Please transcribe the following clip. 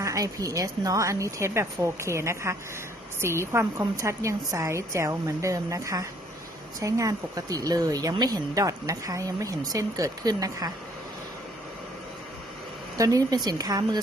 IPS เนาะอันนี้ test แบบ 4K นะคะ สีความคมชัดยังใสแจ๋วเหมือนเดิมนะคะ ใช้งานปกติเลยยังไม่เห็น dot นะคะ ยังไม่เห็นเส้นเกิดขึ้นนะคะ ตัวนี้เป็นสินค้ามือ